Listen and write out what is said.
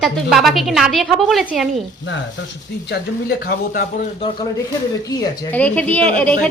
তা তুই বাবাকে কি না দিয়ে খাবো বলেছি আমি? না, তাহলে তিন চারজন মিলে খাবো, তারপরে দরকার হলে রেখে দেবে, কি আছে? রেখে দিয়ে।